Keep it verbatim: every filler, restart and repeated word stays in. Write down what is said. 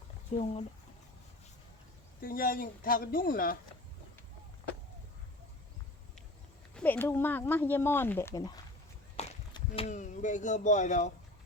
ยุง จึงยายยังทากยุ่งนะ เบะดูมากมาเยมอนเบะกันนะ อืมเบะเกลือบ่อยเรา